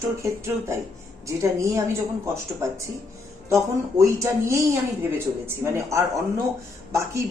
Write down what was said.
ক্ষেত্রেও তাই, যেটা নিয়ে আমি যখন কষ্ট পাচ্ছি তখন ওইটা নিয়েই আমি ভেবে চলেছি, মানে আর অন্য বাকি।